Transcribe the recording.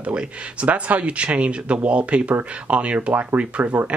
The way. So that's how you change the wallpaper on your BlackBerry Priv or